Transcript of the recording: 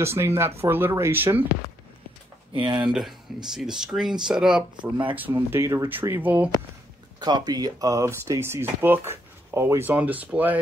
Just named that for alliteration. And you can see the screen set up for maximum data retrieval. Copy of Stacy's book, always on display.